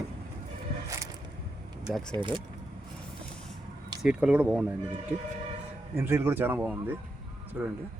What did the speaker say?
Back side seat cover కూడా బాగున్నాయండి దీనికి. ఇంటీరియర్ కూడా చాలా బాగుంది చూడండి.